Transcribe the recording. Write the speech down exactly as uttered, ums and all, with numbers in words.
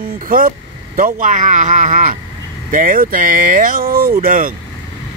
Khớp, tốt quá ha ha ha. Tiểu tiểu đường.